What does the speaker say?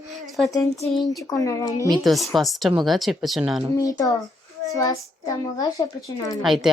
స్వతంత్రించుకొనడని మీతో స్పష్టముగా చెప్పుచున్నాను. మీతో స్పష్టముగా చెప్పుచున్నాను. అయితే.